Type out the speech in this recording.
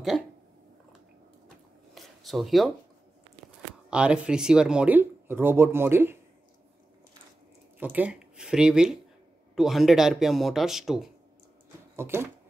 Okay, so here RF receiver module, robot module. Okay, freewheel 200 RPM motors 2. Okay.